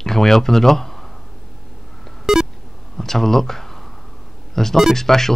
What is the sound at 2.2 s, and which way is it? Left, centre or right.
Beep, centre.